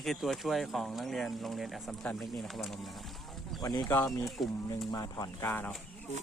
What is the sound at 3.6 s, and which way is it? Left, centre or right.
Speech, left.